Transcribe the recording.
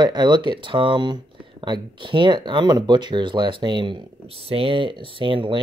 I look at Tom. I'm going to butcher his last name, Sandlana.